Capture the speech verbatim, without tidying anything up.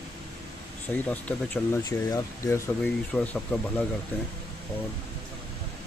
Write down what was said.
सही रास्ते पे चलना चाहिए यार, देर सवेर ईश्वर सबका भला करते हैं। और।